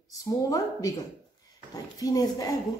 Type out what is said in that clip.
Smaller، bigger. طيب، في ناس بقى جم.